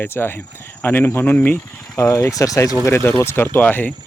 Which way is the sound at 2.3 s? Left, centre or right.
Left.